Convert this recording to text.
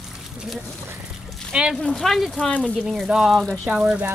And from time to time, when giving your dog a shower or bath,